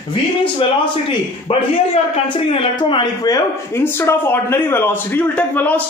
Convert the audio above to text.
V means velocity, but here you are considering an electromagnetic wave. Instead of ordinary velocity, you will take velocity.